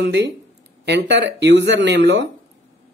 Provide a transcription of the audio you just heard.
ఉంది. Enter user నేమ్లో.